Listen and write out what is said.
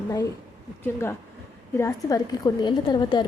ఉన్నాయి. ముఖ్యంగా ఈ రాశి వారికి కొన్ని ఏళ్ల తర్వాత.